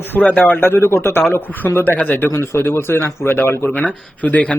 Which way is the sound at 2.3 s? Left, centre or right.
Left.